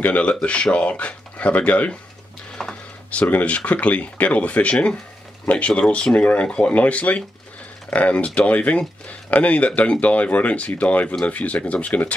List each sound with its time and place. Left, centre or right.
0.0 s speech: left
2.6 s a sound: centre
3.1 s speech: left
6.4 s speech: left